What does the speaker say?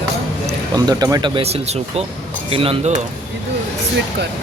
ಒಂದು tomato basil soup, ಇನ್ನೊಂದು ಇದು ಸ್ವೀಟ್ ಕಾರ್ನ್.